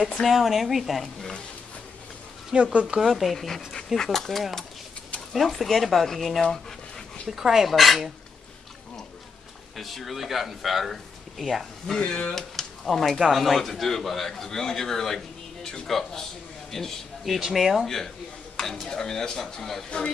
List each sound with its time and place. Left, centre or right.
0.2 s speech: centre
2.5 s speech: right
3.0 s speech: centre
7.2 s speech: centre
9.8 s speech: centre
12.0 s a man's voice: centre
17.4 s speech: centre
17.8 s speech: centre